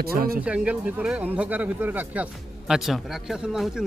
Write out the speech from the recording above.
Angle ଭିତରେ, ଅନ୍ଧକାର ଭିତରେ ରାକ୍ଷସ। ଆଚ୍ଛା। ରାକ୍ଷସ ନାଁ ହେଉଛି।